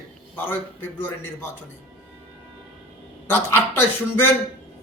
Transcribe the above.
12 ফেব্রুয়ারি নির্বাচনে। রাত 8টায় শুনবেন।